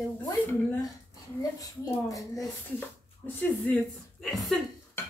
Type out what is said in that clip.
بسم الله. بسم الله بشوية. واو العسل ماشي الزيت، العسل.